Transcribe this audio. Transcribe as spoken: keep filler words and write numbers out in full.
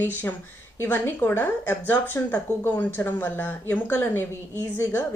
Magnesium ఇవన్నీ కూడా absorption తక్కువగా ఉంచడం వల్ల ఎముకలు అనేవి ఈజీగా.